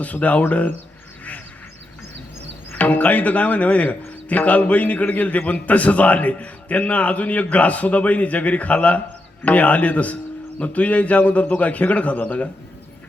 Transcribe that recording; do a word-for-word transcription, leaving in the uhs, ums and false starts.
सुद्धा आवडत. मग काही तर काय म्हणते माहिती का, ते काल बहिणीकडे गेले ते पण तसंच आले. त्यांना अजून एक घास सुद्धा बहिणीच्या घरी खाला मी आले तसं. मग तू यायच्या अगोदर तो काय खेकड खात होता का?